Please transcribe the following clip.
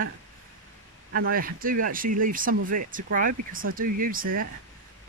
And I do actually leave some of it to grow because I do use it.